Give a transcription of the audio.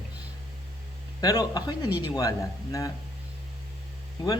Pero ako'y naniniwala na